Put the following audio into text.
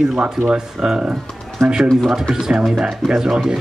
Means a lot to us, and I'm sure it means a lot to Chris's family that you guys are all here.